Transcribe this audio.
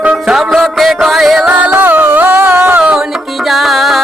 সব লোকে কয়ে লালন কি।